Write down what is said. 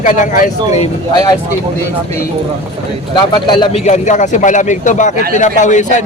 Ka ng ice cream, ay ice cream tasty. Dapat lalamigan ka kasi malamig to. Bakit pinapawisan?